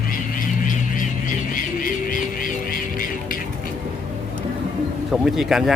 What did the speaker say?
ชมวิธีการย่าง